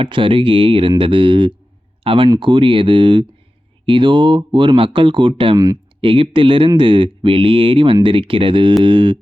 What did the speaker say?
ஆற்றருகே இருந்தது. அவன் கூறியது, இதோ ஒரு மக்கள் கூட்டம் எகிப்திலிருந்து வெளியேறி வந்திருக்கிறது.